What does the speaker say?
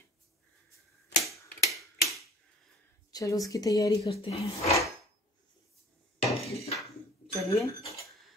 चलो उसकी तैयारी करते हैं। चलिए।